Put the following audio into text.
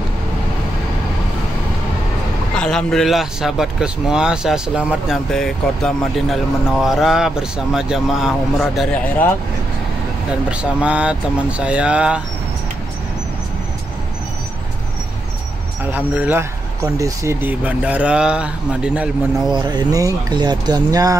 Alhamdulillah sahabatku semua, saya selamat nyampe kota Madinah Al-Munawwarah bersama jamaah umrah dari Irak dan bersama teman saya. Alhamdulillah kondisi di bandara Madinah Al-Munawwarah ini kelihatannya